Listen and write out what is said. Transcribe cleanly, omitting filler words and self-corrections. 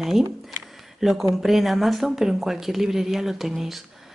Naim. Lo compré en Amazon, pero en cualquier librería lo tenéis.